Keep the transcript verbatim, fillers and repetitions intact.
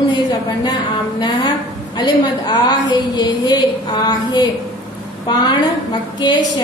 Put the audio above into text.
हे ज़बर न आमनह, अलिफ़ मद आ हे ये हे आहे। पाण मक्के।